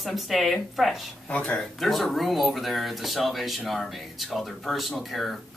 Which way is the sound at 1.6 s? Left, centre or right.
Centre.